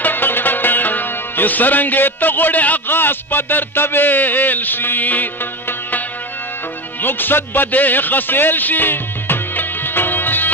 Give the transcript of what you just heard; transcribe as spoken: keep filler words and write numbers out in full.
چې څرنګه ته غوړې اغاز په درته ویل شي، مقصد به دې خسیل شي.